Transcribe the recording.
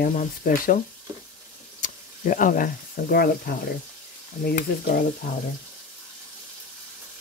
I'm special. Yeah, I got some garlic powder. I'm going to use this garlic powder.